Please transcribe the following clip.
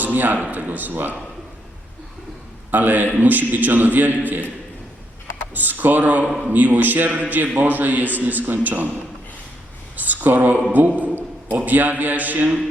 Rozmiaru tego zła. Ale musi być ono wielkie, skoro miłosierdzie Boże jest nieskończone. Skoro Bóg objawia się.